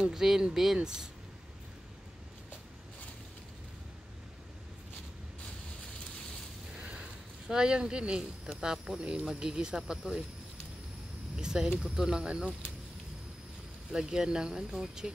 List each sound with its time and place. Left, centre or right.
0.0 s speech: centre
6.7 s a sound: right
7.4 s speech: centre
11.3 s speech: centre
13.9 s speech: centre